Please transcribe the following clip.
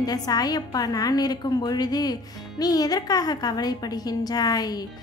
இந்த சாயப்பா நான் இருக்கும் பொழுது நீ எதற்காக கவலைப்படுகின்றாய்?